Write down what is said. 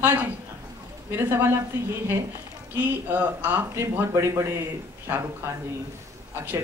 हाँ जी, मेरा सवाल आपसे ये है कि आपने बहुत बड़े बड़े शाहरुख खान जी, अक्षय।